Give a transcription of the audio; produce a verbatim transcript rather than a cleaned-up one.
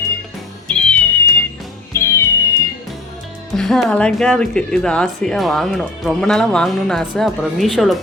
அழகாக இருக்குது இது. ஆசையாக வாங்கணும், ரொம்ப நாளாக வாங்கணும்னு ஆசை. அப்புறம் மீஷோவில்.